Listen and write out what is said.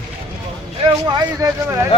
એ હું આવી જાય તમારે.